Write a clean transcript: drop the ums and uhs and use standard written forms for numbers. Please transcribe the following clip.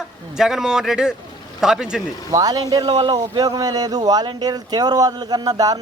జగన్మోహన్ రెడ్డి స్థాపించింది. వాలంటీర్ల వల్ల ఉపయోగమే లేదు. వాలంటీర్లు తీవ్రవాదుల కన్నా దారుణం.